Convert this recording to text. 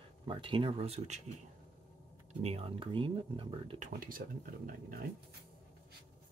Martina Rosucci. Neon green, numbered 27 out of 99.